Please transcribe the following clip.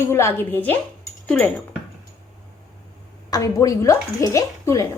এগুলো আগে ভেজে তুলে নেব। আমি বড়িগুলো ভেজে তুলে নেব।